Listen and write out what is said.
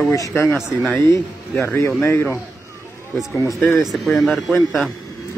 Huixcán a Sinaí y a Río Negro. Pues como ustedes se pueden dar cuenta,